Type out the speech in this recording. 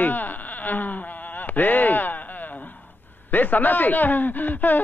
రే రే సన్నాసి.